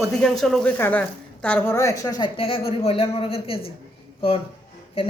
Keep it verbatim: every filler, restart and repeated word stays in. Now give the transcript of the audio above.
অধিকাংশ লোকে খানা, তারপরও একশো ষাট টাকা করে ব্রয়লার মোরগের কেজি। কন।